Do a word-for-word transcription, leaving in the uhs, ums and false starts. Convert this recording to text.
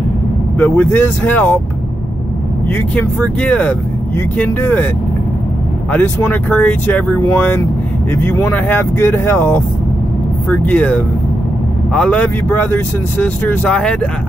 But with His help, you can forgive. You can do it. I just want to encourage everyone, if you want to have good health, forgive. I love you, brothers and sisters. I had